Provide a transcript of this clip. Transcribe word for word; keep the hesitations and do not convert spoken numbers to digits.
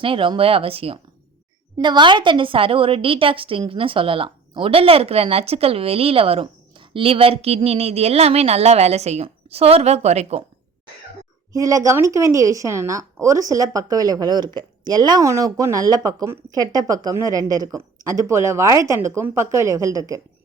ரொம்பவே அவசியம். இந்த வாழைத்தண்டு சாறு ஒரு டீடாக்ஸ் ட்ரிங்க்னு சொல்லலாம். உடலில் இருக்கிற நச்சுக்கள் வெளியில் வரும். லிவர், கிட்னின்னு இது எல்லாமே நல்லா வேலை செய்யும். சோர்வை குறைக்கும். இதில் கவனிக்க வேண்டிய விஷயம் என்னென்னா, ஒரு சில பக்க விளைவுகளும் இருக்குது. எல்லா உணவுக்கும் நல்ல பக்கம் கெட்ட பக்கம்னு ரெண்டு இருக்கும். அதுபோல் வாழைத்தண்டுக்கும் பக்க விளைவுகள் இருக்குது.